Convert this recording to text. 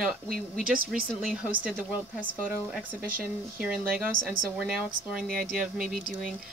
We just recently hosted the World Press Photo Exhibition here in Lagos, and so we're now exploring the idea of maybe doing